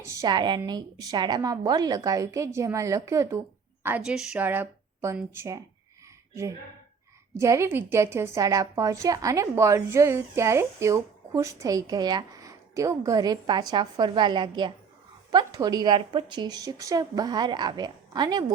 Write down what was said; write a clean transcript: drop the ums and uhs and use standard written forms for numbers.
શાળામાં બોર્ડ લગાવ્યું કે જેમાં લખ્યું હતું, "આજે શાળા બંધ છે." જ્યારે વિદ્યાર્થીઓ શાળા પહોંચ્યા અને બોર્ડ જોયું ત્યારે તેઓ ખુશ થઈ ગયા. તેઓ ઘરે પાછા ફરવા લાગ્યા. પણ થોડીવાર પછી શિક્ષક બહાર આવ્યા અને.